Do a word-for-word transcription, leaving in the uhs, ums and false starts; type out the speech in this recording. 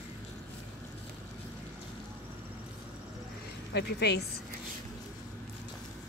Wipe your face.